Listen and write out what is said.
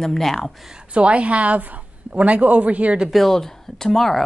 Them now. So I have, when I go over here to build tomorrow,